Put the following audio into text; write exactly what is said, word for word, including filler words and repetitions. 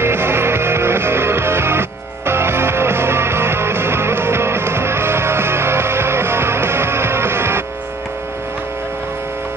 (no speech)